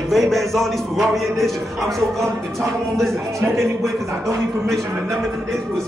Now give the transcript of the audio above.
Ray-Bans on these Ferrari edition. I'm so gone, you can talk, I won't listen. Smoke anyway, cause I don't need permission. Remember them days we was